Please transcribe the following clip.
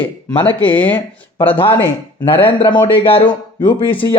మనకి ప్రధాని నరేంద్ర మోడీ గారు, యూపీ.